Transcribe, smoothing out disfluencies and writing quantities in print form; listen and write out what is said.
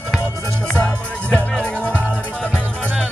Volta si è scassato, stella colorata.